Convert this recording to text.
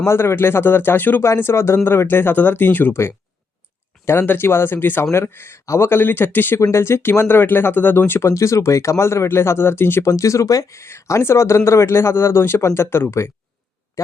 कमाल दर भेटले 7400 रुपये आणि सर्वात दर भेटले 7300 रुपये. त्यानंतरची बाजार समिती सावनेर. आवक आलेली 3600 क्विंटलची. किमान दर भेटले 7225 रुपये, कमाल दर भेटले 7325 रुपये आणि सर्वात दर भेटले 7275 रुपये.